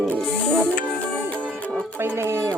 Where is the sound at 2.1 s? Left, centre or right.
Right.